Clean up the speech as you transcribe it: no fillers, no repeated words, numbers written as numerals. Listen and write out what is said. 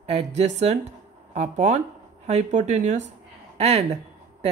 Adjacent upon hypotenuse and.